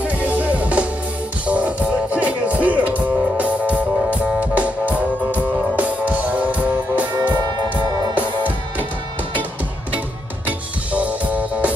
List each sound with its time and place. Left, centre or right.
0.3 s music: centre
2.1 s music: centre
10.9 s music: centre